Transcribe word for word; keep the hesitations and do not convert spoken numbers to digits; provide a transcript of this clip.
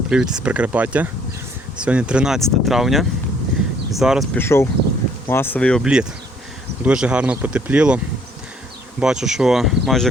Привіт із Прикарпаття. Сьогодні тринадцяте травня. І зараз пішов масовий обліт. Дуже гарно потепліло. Бачу, що майже